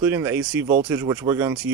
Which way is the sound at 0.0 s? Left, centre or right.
Centre.